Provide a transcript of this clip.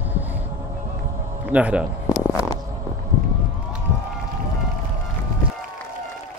Nähdään.